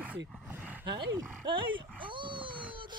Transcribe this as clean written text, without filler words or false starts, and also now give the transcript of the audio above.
Hi! Hi! Oh!